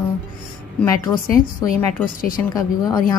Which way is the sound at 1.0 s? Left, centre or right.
Centre.